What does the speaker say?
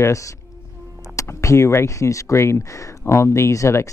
Pew racing screen on the ZX.